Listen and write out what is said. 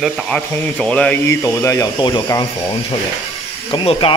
都打通咗咧，依度咧又多咗間房出嚟。咁個家。